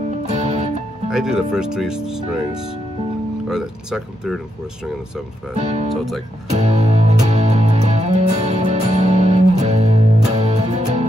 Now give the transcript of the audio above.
I do the first three strings, or the second, third, and fourth string on the seventh fret. So it's like.